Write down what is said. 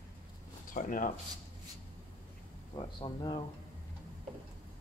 Tighten it up. So that's on now.